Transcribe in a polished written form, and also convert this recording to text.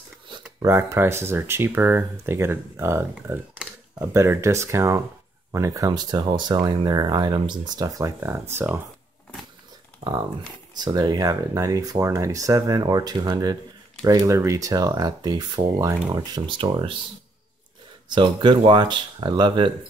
Rack prices are cheaper. They get a better discount when it comes to wholesaling their items and stuff like that. So, so there you have it, 94, 97, or 200 regular retail at the full line Nordstrom stores. So good watch. I love it.